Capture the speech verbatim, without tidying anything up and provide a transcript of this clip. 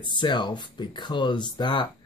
Itself, because that.